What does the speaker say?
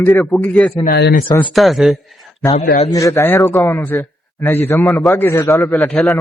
મંદિરે પૂગી ગયા છે ને આ એની સંસ્થા છે ને આપણે આજની રાત અહીંયા રોકાવાનું છે અને હજી જમવાનું બાકી છે. તો હાલો પેલા ઠેલાનું.